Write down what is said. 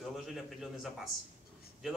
Заложили определенный запас. Дело